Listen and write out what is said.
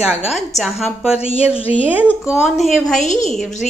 जगह जहाँ पर ये रियल कौन है भाई।